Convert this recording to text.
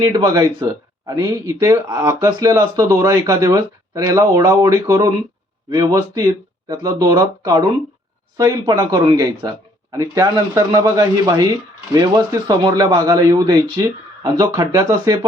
नीट बघायचं आणि इथे आकसलेला असतं दोरा एखाद्या वेळेस, तर याला ओढाओढी करून व्यवस्थित त्यातला दोरा काढून सैलपणा करून घ्यायचा. आणि त्यानंतर ना बघा, ही बाही व्यवस्थित समोरल्या भागाला येऊ द्यायची आणि जो खड्ड्याचा सेप.